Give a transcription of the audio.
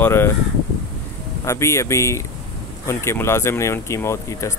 और अभी अभी उनके मुलाजिम ने उनकी मौत की।